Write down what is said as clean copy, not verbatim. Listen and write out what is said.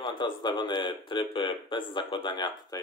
Mam teraz ustawiony tryb bez zakładania tutaj.